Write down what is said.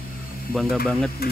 Bangga banget.